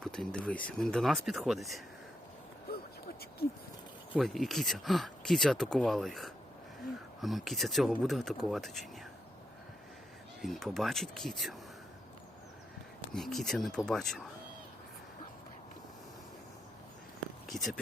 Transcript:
Путень, дивись, він до нас підходить. Ой, і кіця. А, кіця атакувала їх. А ну, кіця цього буде атакувати чи ні? Він побачить кіцю? Ні, кіця не побачила. Кіця.